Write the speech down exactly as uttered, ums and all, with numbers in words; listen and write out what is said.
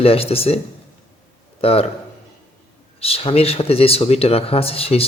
আসতেছে তার স্বামীর সাথে যে ছবিটা রাখা আছে সেই।